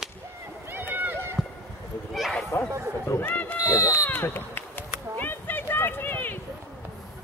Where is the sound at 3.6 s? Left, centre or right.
Left.